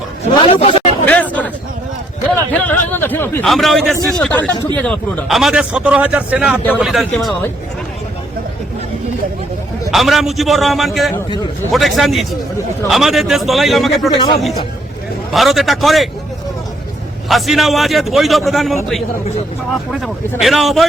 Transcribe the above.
বেশ করেছে। আমরা ওই দেশ সৃষ্টি করেছি। আমাদের 17,000 সেনা আত্মবলিদান দিয়েছে। আমরা মুজিবুর রহমানকে প্রোটেকশন দিয়েছি, আমাদের দেশ দলাই লামাকে প্রোটেকশন দিয়েছে। ভারত এটা করে। হাসিনা ওয়াজেদ বৈধ প্রধানমন্ত্রী, এরা অবৈধ।